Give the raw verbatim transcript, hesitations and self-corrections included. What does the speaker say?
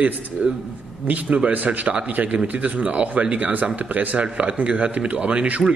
Jetzt nicht nur, weil es halt staatlich reglementiert ist, sondern auch, weil die gesamte Presse halt Leuten gehört, die mit Orban in die Schule